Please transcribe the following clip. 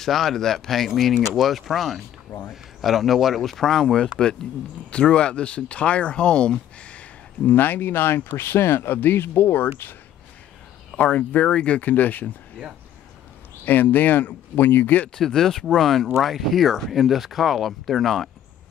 Side of that paint, meaning it was primed. Right. I don't know what it was primed with, but throughout this entire home, 99% of these boards are in very good condition. Yeah. And then when you get to this run right here in this column, they're not.